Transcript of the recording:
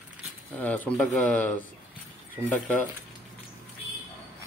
சுண்டக்காய்.